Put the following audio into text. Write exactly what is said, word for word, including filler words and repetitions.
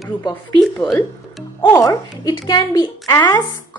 Group of people, or it can be as